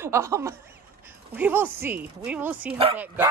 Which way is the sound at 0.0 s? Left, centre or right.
Centre.